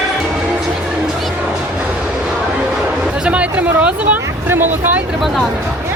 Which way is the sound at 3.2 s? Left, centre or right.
Centre.